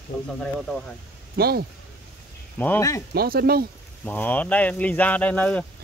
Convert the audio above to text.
សង្ស័យអូតូហើយ មក មក មកសិនមក មកដែរលីសាដែរនៅ។